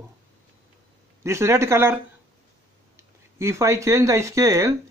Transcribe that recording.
This red color, if I change the scale,